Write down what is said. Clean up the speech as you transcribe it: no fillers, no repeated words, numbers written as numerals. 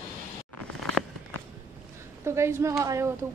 तो गाइस मैं आया हुआ था।